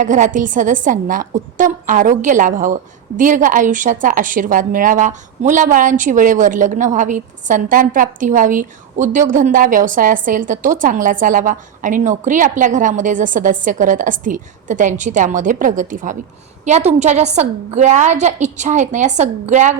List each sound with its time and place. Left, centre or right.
0.0 s a woman's voice: right